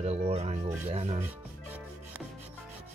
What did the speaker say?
The lower angle getting in.